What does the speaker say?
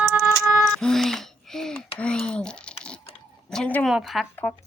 เฮ้ยเฮ้ยฉันจะมาพักเพราะ